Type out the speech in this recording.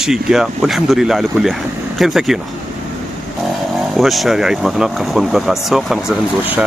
Igga, والحمد لله على كل حال. Qqimet akid-neɣ. U ha ccariɛ aytmatneɣ, qa rexxu negga ɣer ssuq, qa nexzar ad nzur ccariɛ.